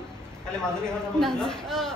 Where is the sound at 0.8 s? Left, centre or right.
Centre.